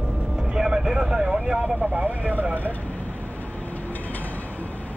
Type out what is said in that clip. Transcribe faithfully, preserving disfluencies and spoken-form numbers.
Jamen, det er der så i orden. Jeg hopper på bagenden lige om et øjeblik.